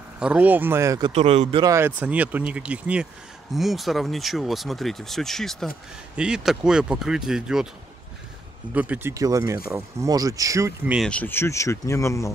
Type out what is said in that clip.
Ровное, которое убирается, нету никаких ни мусоров, ничего. Смотрите, все чисто. И такое покрытие идет до 5 километров. Может, чуть меньше, чуть-чуть, не намного.